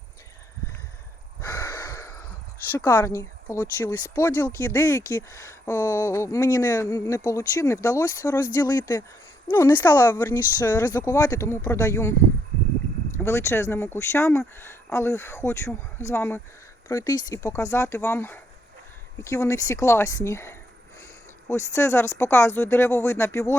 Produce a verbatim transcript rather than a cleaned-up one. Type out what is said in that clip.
Шикарні получились поділки. Деякі о, мені не, не получи, не вдалося розділити. Ну, не стала, верніше, ризикувати, тому продаю величезними кущами. Але хочу з вами пройтись і показати вам, які вони всі класні. Ось це зараз показую деревовидна півонія.